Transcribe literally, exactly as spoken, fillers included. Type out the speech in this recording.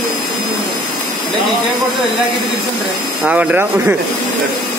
ആ കൊണ്ടുവരാം.